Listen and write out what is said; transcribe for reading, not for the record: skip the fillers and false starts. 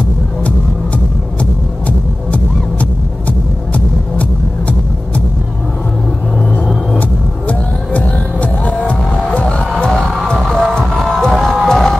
(no speech)